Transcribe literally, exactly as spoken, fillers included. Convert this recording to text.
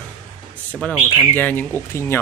Sẽ bắt đầu tham gia những cuộc thi nhỏ.